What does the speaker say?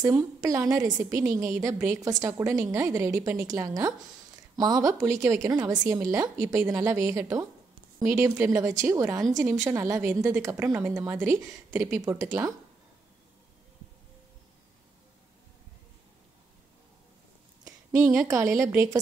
சிம்பிளான ரெசிபி. நீங்கள் இதை பிரேக்ஃபாஸ்ட்டாக கூட நீங்கள் இதை ரெடி பண்ணிக்கலாங்க. மாவை புளிக்க வைக்கணும்னு அவசியம் இல்லை. இப்போ இது நல்லா வேகட்டும். மீடியம் ஃப்ளேமில் வச்சு ஒரு 5 நிமிஷம் நல்லா வெந்ததுக்கப்புறம் நம்ம இந்த மாதிரி திருப்பி போட்டுக்கலாம். நீங்கள் காலையில் பிரேக்ஃபாஸ்ட்